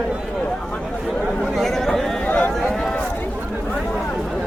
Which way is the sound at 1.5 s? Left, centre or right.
Centre.